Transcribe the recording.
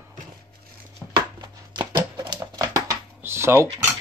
Salt.